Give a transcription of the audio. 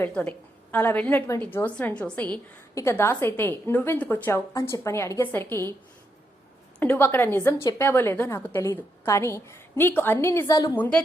వెళ్తుంది. అలా వెళ్ళినటువంటి జ్యోత్స్నను చూసి ఇక దాస్ అయితే నువ్వెందుకు వచ్చావు అని చెప్పని అడిగేసరికి, నువ్వు అక్కడ నిజం చెప్పావో లేదో నాకు తెలియదు, కానీ నీకు అన్ని నిజాలు ముందే